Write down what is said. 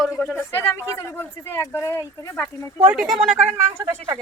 আমি কি বলছি যে একবারে এই করে বাটি পোলট্রিতে মনে করেন মাংস বেশি থাকে।